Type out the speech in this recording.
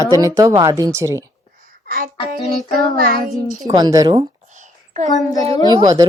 అతనితో వాదించిరి. అతనితో వాదించి. కొందరు, కొందరు ఈ.